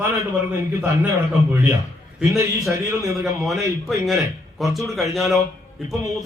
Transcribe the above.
അവസാനമായിട്ട് പറയുന്നത് എനിക്ക് തന്നെ കിടക്കാൻ പേടിയാ. പിന്നെ ഈ ശരീരം നിയന്ത്രിക്കാൻ മോനെ ഇപ്പൊ ഇങ്ങനെ കുറച്ചുകൂടി കഴിഞ്ഞാലോ, ഇപ്പൊ.